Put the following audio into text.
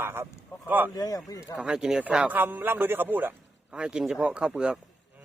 ครับ ก็ เลี้ยงอย่างพี่ เขาให้กินแค่ข้าว สมคำล่ำลือที่เขาพูดอ่ะ เขาให้กินเฉพาะข้าวเปลือก